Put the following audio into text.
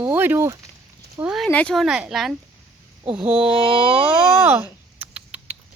ยดู โอ้ยไหนโชว์หน่อยร้าน โอ้โห